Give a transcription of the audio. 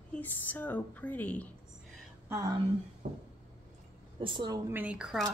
He's so pretty. This little mini crock.